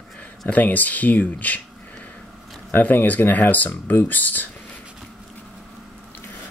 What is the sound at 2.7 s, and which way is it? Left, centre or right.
Speech, left.